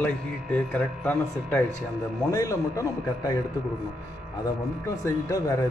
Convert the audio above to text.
Heat கரெக்டான set ஆகிடுச்சு. அந்த முனையில் மட்டும் நம்ம கரெக்டாக எடுத்து கொடுக்கணும். அதை மட்டும் செஞ்சுட்டா வேறு.